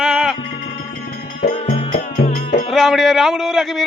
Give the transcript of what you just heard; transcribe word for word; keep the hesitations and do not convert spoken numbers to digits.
రాముడే రాముడు రఘువీర.